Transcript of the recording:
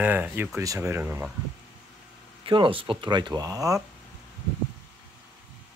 ゆっくり喋るのが。今日のスポットライトは。